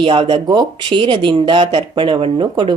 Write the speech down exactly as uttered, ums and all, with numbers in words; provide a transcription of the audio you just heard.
ಯಾದ ಗೋಕ್ಷೀರದಿಂದ ತರ್ಪಣವನ್ನು ಕೊಡುವ.